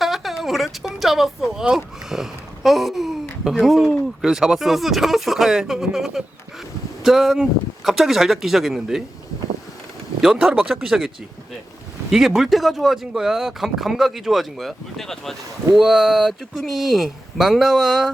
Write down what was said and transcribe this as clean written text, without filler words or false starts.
올해 처음 잡았어. 아우. 아우. 어후, 그래도 잡았어. 잡았어, 잡았어. 축하해. 짠. 갑자기 잘 잡기 시작했는데. 연타로 막 잡기 시작했지. 네. 이게 물때가 좋아진 거야? 감각이 좋아진 거야? 물때가 좋아진 것 같아요. 우와, 쭈꾸미 막 나와.